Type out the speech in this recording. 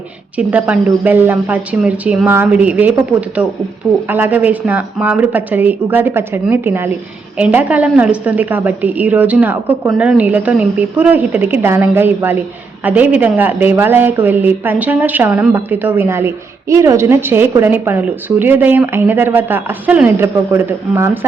చింతపండు, బెల్లం, పచ్చిమిర్చి, మామిడి, వేపపూతతో ఉప్పు అలాగే వేసిన మామిడి పచ్చడి, ఉగాది పచ్చడిని తినాలి. ఎండాకాలం నడుస్తుంది కాబట్టి ఈ రోజున ఒక కుండను నీళ్ళతో నింపి పురోహితుడికి దానంగా ఇవ్వాలి. అదేవిధంగా దేవాలయకు వెళ్ళి పంచాంగ శ్రవణం భక్తితో వినాలి. ఈ రోజున చేయకూడని పనులు: సూర్యోదయం అయిన తర్వాత అస్సలు నిద్రపోకూడదు. మాంస.